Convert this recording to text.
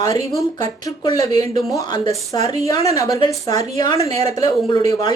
அறிவும் கற்றுக்கொள்ள வேண்டுமோ அந்த சரியான நபர்கள் சரியான நேரத்துல உங்களுடைய